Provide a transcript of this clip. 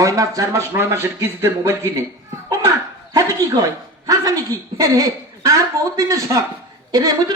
9 মাস 4 মাস 9 মাসের কিস্তিতে মোবাইল কিনে। ও মা, হাতে কি কয় হাসা নাকি? রে আর বহুত দিনের শখ এরে। মুই।